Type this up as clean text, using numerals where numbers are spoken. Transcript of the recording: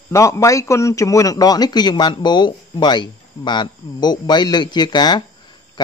ដក3គុណជាមួយនឹងដកនេះគឺយើងបានបូក3បាទបូក3លើកជាការ។